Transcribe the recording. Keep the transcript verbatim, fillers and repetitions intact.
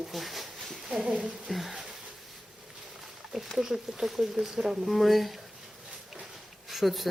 Да что же ты такой безграмотный? Ми. Що це?